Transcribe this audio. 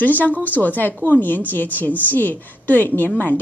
水社乡公所在过年节前夕，对年满。